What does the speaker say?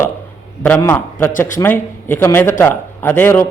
బ్రహ్మ ప్రత్యక్షమై ఇక మీదట అదే రూపం.